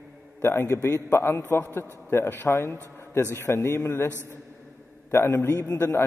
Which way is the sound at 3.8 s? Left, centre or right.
Left.